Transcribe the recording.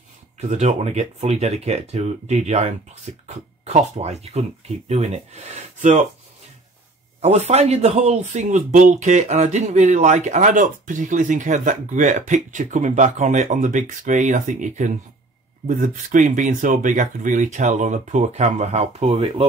because I don't want to get fully dedicated to DJI, and plus cost-wise, you couldn't keep doing it. So I was finding the whole thing was bulky and I didn't really like it, and I don't particularly think I had that great a picture coming back on it on the big screen. I think you can, with the screen being so big, I could really tell on a poor camera how poor it looked.